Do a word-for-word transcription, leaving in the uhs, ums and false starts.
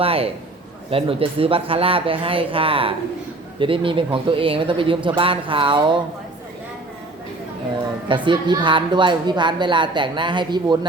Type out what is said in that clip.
ย แล้วหนูจะซื้อบัคคาร่าไปให้ค่ะ จะได้มีเป็นของตัวเองไม่ต้องไปยืมชาวบ้านเขา เออกระซิบพี่พันธุ์ด้วยพี่พันธุ์เวลาแต่งหน้าให้พี่วุ้น